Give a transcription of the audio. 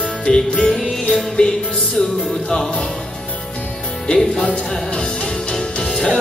ปีกนี้ยังบินสู้ต่อ ได้เพราะเธอ เธอ